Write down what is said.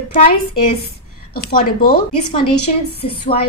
The price is affordable. This foundation sesuai.